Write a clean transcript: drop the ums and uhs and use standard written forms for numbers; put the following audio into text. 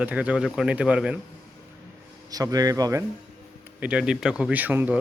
থেকে যোগাযোগ করে নিতে পারবেন, সব জায়গায় পাবেন। এটা ডিপটা খুবই সুন্দর।